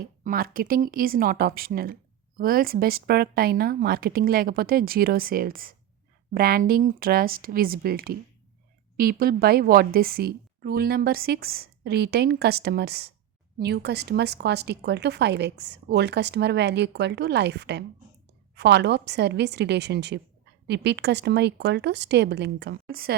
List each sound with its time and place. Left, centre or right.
0.0 s a woman's voice: right